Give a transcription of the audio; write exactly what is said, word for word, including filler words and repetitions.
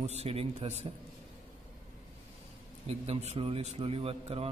Shading થશે. એકદમ slowly slowly work કરવાનું.